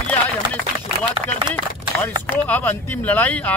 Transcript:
लिए आज हमने इसकी शुरुआत कर दी और इसको अब अंतिम लड़ाई।